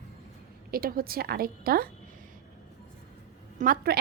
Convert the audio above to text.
এটা হচ্ছে আরেকটা, মাত্র।